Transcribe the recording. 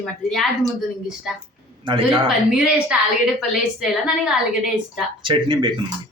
ಮಾಡ್ತಿದ್ದೀನಿ. ಯಾವ್ದು ಮುದ್ದು ನಿಂಗೆ ಇಷ್ಟ? ನಾಳೆಗಾ? ಇವ್ರಿಗೆ ಪನ್ನೀರೇ ಇಷ್ಟ, ಆಲೂಗಡ್ಡೆ ಪಲ್ಯ ಇಷ್ಟ ಇಲ್ಲ. ನನಗೆ ಆಲೂಗಡ್ಡೆ ಇಷ್ಟ. ಚಟ್ನಿ ಬೇಕು ನಮಗೆ.